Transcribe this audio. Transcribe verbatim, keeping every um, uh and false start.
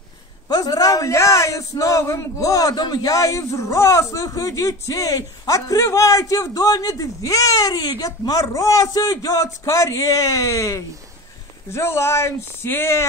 Поздравляю с Новым годом я и взрослых, и детей. Открывайте в доме двери, Дед Мороз идет скорей. Желаем всем.